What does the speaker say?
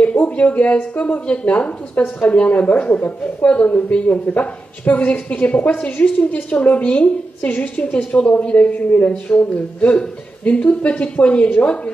Au biogaz comme au Vietnam, tout se passe très bien là-bas, je vois pas pourquoi dans nos pays on ne le fait pas. Je peux vous expliquer pourquoi, c'est juste une question de lobbying, c'est juste une question d'envie d'accumulation d'une toute petite poignée de gens, et puis.